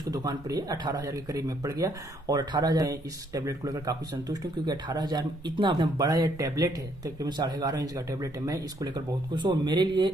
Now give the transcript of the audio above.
दुकान पर ये 18,000 के करीब में पड़ गया और 18,000 इस टैबलेट को लेकर काफी संतुष्ट हूँ, क्योंकि 18,000 में इतना बड़ा यह टैबलेट है, तकरीबन 11.5 इंच का टैबलेट है। मैं इसको लेकर बहुत खुश हूँ। मेरे लिए।